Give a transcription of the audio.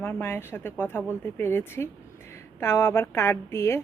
আমার মায়ের সাথে কথা বলতে পেরেছি, তাও আবার কার্ড দিয়ে।